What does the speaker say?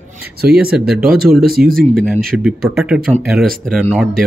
So he has said that Doge holders using Binance should be protected from errors that are not their